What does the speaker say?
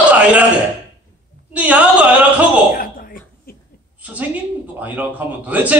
아니라대. 근데 야도 아니라 하고 선생님도 아니라 하면 도대체.